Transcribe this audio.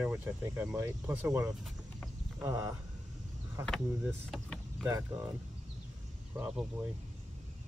Which I think I might. Plus I want to hot glue this back on, probably.